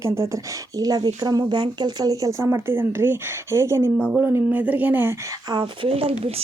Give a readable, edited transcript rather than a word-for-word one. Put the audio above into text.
ಅಂತ ಹೇಳ್ತಾರೆ. ಇಲ್ಲ, ವಿಕ್ರಮು ಬ್ಯಾಂಕ್ ಕೆಲಸದಲ್ಲಿ ಕೆಲಸ ಮಾಡ್ತಿದ್ದಾನೆ ರೀ, ಹೇಗೆ ನಿಮ್ಮ ಮಗಳು ನಿಮ್ಮ ಎದುರಿಗೇನೆ ಆ ಫೀಲ್ಡಲ್ಲಿ ಬಿಡಿಸಿ.